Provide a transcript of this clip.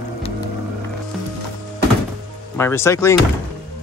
My recycling.